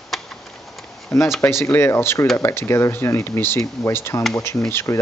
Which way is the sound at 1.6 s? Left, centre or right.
Left.